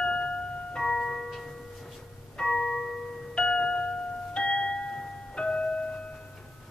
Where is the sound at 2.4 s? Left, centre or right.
Centre.